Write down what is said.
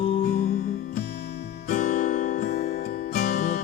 (no speech)